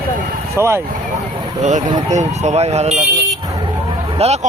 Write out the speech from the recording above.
সবাই তো এর মধ্যে সবাই ভালো লাগলো দাদা।